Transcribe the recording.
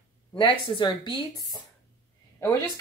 Next is our beets. And we're just